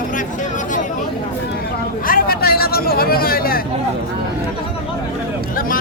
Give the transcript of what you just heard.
আরে বেটা, এলা হবে না।